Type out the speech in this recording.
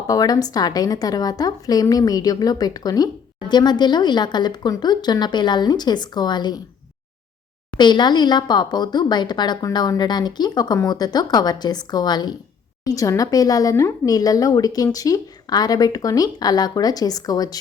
అవ్వడం స్టార్ట్ అయిన తర్వాత ఫ్లేమ్ని మీడియంలో పెట్టుకొని మధ్య మధ్యలో ఇలా కలుపుకుంటూ జొన్న పేలాలని చేసుకోవాలి. పేలాలు ఇలా పాప్ అవుతూ బయటపడకుండా ఉండడానికి ఒక మూతతో కవర్ చేసుకోవాలి. ఈ జొన్న పేలాలను నీళ్ళల్లో ఉడికించి ఆరబెట్టుకొని అలా కూడా చేసుకోవచ్చు.